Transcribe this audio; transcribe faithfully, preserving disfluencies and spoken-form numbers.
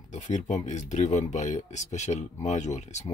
The fuel pump is driven by a special module, small.